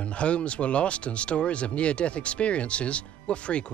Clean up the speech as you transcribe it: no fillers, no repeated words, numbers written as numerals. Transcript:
Homes were lost and stories of near-death experiences were frequent.